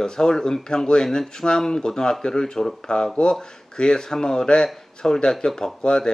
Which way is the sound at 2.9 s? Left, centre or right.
Left.